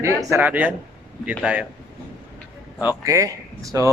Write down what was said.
Hindi, sarado yan. Hindi tayo. Okay. So,